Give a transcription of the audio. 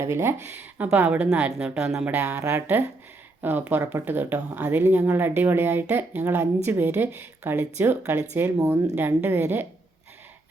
രാവിലെ. അപ്പോൾ അവിടെ നിന്നായിരുന്നു കേട്ടോ നമ്മുടെ ആറാട്ട് പുറപ്പെട്ടത് കേട്ടോ. അതിൽ ഞങ്ങൾ അടിപൊളിയായിട്ട് ഞങ്ങൾ 5 പേര് കളിച്ചു. കളിച്ചതിൽ 2 പേര്.